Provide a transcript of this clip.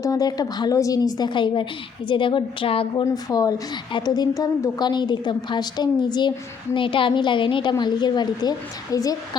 তোমাদের একটা ভালো জিনিস দেখাই এবার। এই যে দেখো ড্রাগন ফল, এতদিন তো আমি দোকানেই দেখতাম, ফার্স্ট টাইম নিজে, মানে এটা আমি লাগাইনি, এটা মালিকের বাড়িতে। এই যে।